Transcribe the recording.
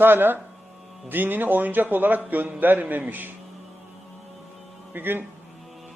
Teala dinini oyuncak olarak göndermemiş. Bir gün